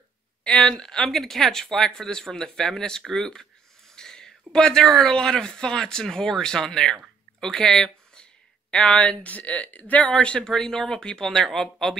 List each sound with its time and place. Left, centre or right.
0.4 s speech: left
3.9 s a sound: centre
5.1 s speech: centre; by 10.1 s left
10.4 s speech: centre